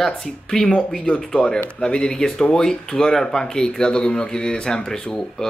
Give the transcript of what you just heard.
Ragazzi, primo video tutorial, l'avete richiesto voi, tutorial pancake, dato che me lo chiedete sempre su